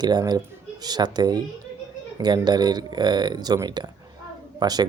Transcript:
গ্রামের সাথেই গ্যান্ডারির জমিটা, পাশে।